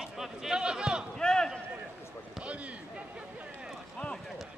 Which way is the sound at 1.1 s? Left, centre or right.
Centre.